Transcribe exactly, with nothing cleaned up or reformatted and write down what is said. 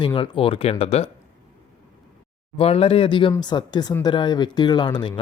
നിങ്ങൾ ഓർക്കേണ്ടത്. വളരെയധികം സത്യസന്ധരായ വ്യക്തികളാണ് നിങ്ങൾ.